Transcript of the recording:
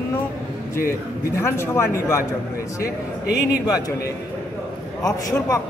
যে বিধানসভা নির্বাচন রয়েছে, এই নির্বাচনে অবসরপ্রাপ্ত।